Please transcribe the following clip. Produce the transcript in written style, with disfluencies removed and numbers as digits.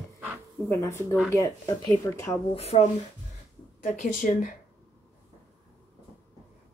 I'm gonna have to go get a paper towel from the kitchen.